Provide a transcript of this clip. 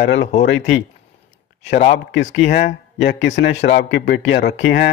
Viral हो रही थी। शराब किसकी है या किसने शराब की पेटियां रखी हैं?